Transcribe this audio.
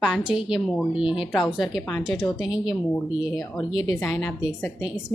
पांचे ये मोड़ लिए हैं, ट्राउज़र के पांचे जो होते हैं ये मोड़ लिए हैं। और ये डिज़ाइन आप देख सकते हैं, इसमें।